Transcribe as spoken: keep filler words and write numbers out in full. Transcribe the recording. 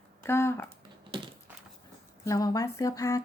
ก็ เรามาวาดเสื้อผ้า